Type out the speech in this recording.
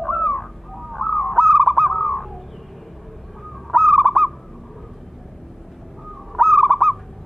(no speech)